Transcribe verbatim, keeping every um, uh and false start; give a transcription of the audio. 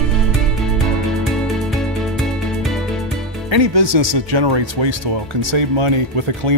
Any business that generates waste oil can save money with a clean